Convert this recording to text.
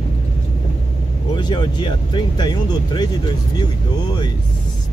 Hoje é o dia 31/3/2002.